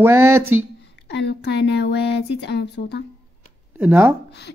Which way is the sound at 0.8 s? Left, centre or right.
Left.